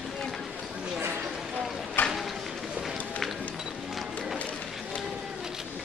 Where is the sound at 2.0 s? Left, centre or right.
Left.